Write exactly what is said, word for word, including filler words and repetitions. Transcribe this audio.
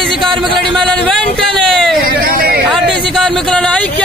RTC కార్మికుల డిమాండ్లను వెంటనే, ఆర్టీసీ కార్మికులను ఐక్య.